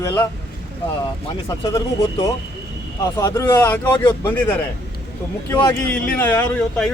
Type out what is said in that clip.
ಇವೆಲ್ಲ ಮಾನ್ಯ ಸಂಸದರಿಗೂ ಗೊತ್ತು. ಸೊ ಅದ್ರ ಅಂಗವಾಗಿ ಇವತ್ತು ಬಂದಿದ್ದಾರೆ. ಸೊ ಮುಖ್ಯವಾಗಿ ಇಲ್ಲಿನ ಯಾರು ಇವತ್ತು.